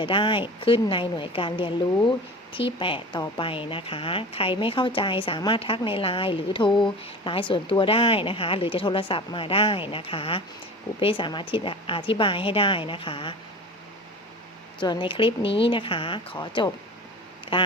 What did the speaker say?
ได้ขึ้นในหน่วยการเรียนรู้ที่ 8 ต่อไปนะคะ ใครไม่เข้าใจสามารถทักในไลน์หรือโทรไลน์ส่วนตัวได้นะคะ หรือจะโทรศัพท์มาได้นะคะครูเป้สามารถที่จะอธิบายให้ได้นะคะ ส่วนในคลิปนี้นะคะ ขอจบ